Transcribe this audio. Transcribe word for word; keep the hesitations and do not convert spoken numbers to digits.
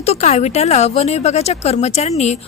तो काळविटाला वन विभागाच्या कर्मचाऱ्यांनी.